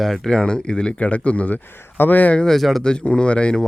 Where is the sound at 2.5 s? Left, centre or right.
Centre.